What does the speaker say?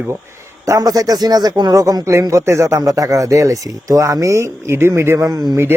তা আমরা চাইতেছি না যে কোনো রকম ক্লেম করতে যাতে আমরা টাকা দিয়ে লাইছি। তো আমি ইডি মিডিয়া।